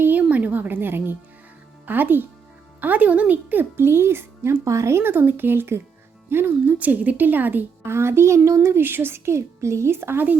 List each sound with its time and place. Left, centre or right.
0.0 s a woman's voice: right
4.6 s speech: right
6.7 s speech: right
7.9 s speech: right